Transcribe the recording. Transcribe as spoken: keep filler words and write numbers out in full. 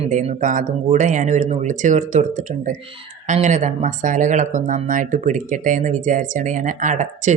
ഉണ്ടായിരുന്നു കേട്ടോ. അതും കൂടെ ഞാൻ ഒരു നുള്ളി ചേർത്ത് കൊടുത്തിട്ടുണ്ട്. അങ്ങനെ ദാ മസാലകളൊക്കെ ഒന്ന് നന്നായിട്ട് പിടിക്കട്ടെ എന്ന് വിചാരിച്ചുകൊണ്ട് ഞാൻ അടച്ച്.